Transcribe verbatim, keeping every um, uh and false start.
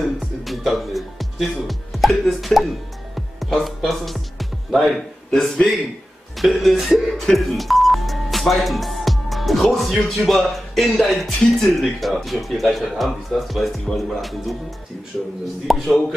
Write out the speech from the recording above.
In die Thumbnail. Verstehst du? Fitness Titten. Passt, passt es? Nein. Deswegen Fitness Titten. Zweitens, große YouTuber in dein Titel, Digga. Die schon viel Reichweite haben, dies, das, du weißt, die wollen immer nach den suchen. Steven Show. Steven Show.